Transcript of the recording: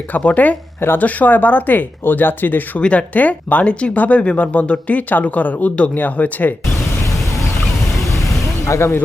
প্রেক্ষাপটে রাজস্ব আয় বাড়াতে ও যাত্রীদের সুবিধার্থে বাণিজ্যিকভাবে বিমানবন্দরটি চালু করার উদ্যোগ নেওয়া হয়েছে। আগামী।